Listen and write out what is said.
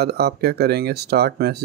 आप क्या करेंगे, स्टार्ट मैसेज।